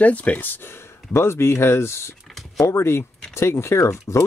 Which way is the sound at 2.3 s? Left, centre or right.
Centre.